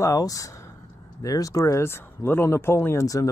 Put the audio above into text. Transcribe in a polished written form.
Klaus. There's Grizz. Little Napoleon's in the